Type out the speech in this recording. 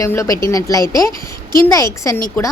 ఫ్లేమ్లో పెట్టినట్లయితే కింద ఎగ్స్ అన్నీ కూడా.